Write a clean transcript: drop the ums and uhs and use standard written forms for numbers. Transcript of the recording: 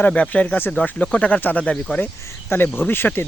ব্যবসায়ীর কাছে 10 লক্ষ টাকার চাঁদা দাবি করে, তাহলে ভবিষ্যতে।